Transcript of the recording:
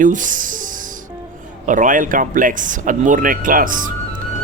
News royal complex, 13ನೇ cross.